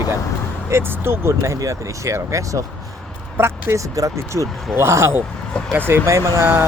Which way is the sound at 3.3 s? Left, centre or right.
Right.